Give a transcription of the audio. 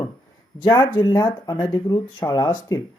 ज्या जिल्ह्यात अनधिकृत शाळा असतील.